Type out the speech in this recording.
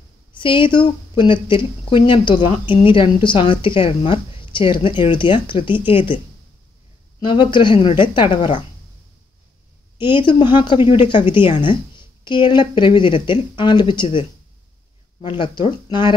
സേതു പുനത്തിൽ കുഞ്ഞബ്ദുള്ള എന്നീ രണ്ടു സാഹിത്യകാരന്മാർ ചേർന്ന് എഴുതിയ കൃതി ഏത്? നവഗ്രഹങ്ങളുടെ തടവറ. ഏതു മഹാകവിയുടെ കവിതയാണ് കേരളപ്പിറവി ദിനത്തിൽ ആലപിച്ചത്? വള്ളത്തോൾ.